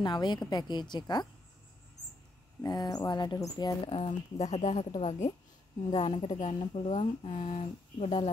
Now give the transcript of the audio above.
9ක package එකක්. ඔයාලට රුපියල් 10,000කට වගේ ගානකට ගන්න පුළුවන්. ගොඩක්.